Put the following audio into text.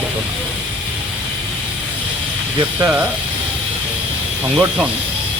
ঘটনা যে একটা সংগঠন।